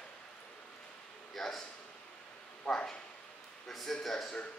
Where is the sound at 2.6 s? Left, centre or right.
Centre.